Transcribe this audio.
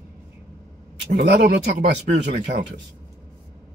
But a lot of them don't talk about spiritual encounters.